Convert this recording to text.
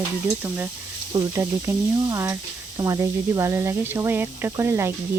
Video, তোমরা পুরোটা দেখে নিও। আর তোমাদের যদি ভালো লাগে সবাই একটা করে লাইক দিয়ে।